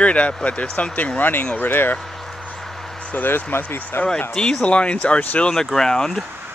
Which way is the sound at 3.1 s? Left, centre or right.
Left.